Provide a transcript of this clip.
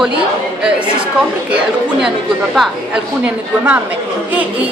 Lì si scopre che alcuni hanno due papà, alcuni hanno due mamme e